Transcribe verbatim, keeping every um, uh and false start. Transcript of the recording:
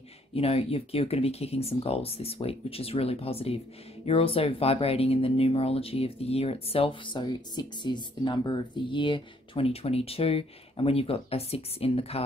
You know, you've, you're gonna be kicking some goals this week, which is really positive. You're also vibrating in the numerology of the year itself. So six is the number of the year, twenty twenty-two. And when you've got a six in the card,